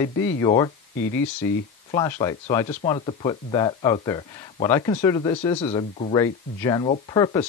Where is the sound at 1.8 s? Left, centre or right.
Centre.